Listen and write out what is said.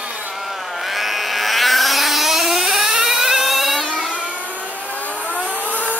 (no speech)